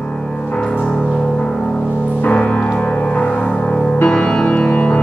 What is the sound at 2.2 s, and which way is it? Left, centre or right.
Music, left.